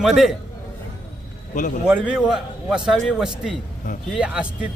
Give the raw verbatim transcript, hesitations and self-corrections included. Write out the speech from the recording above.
मध्ये वळवी व- वसावी वस्ती ही अस्तित्व.